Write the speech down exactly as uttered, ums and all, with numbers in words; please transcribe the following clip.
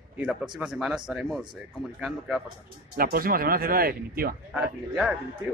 Y la próxima semana estaremos eh, comunicando qué va a pasar. La próxima semana será la definitiva. Ah, ya, definitivo.